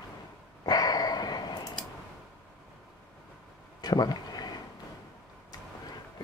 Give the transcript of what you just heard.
Come on.